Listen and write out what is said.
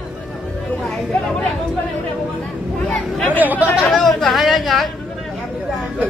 Em ôm cả hai anh ấy.